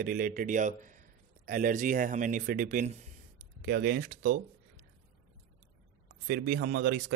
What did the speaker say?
related या allergy है हमें निफेडिपिन के अगेंस्ट, तो फिर भी हम अगर इसका